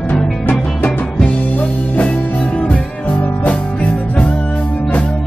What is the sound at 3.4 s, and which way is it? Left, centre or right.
Music, left.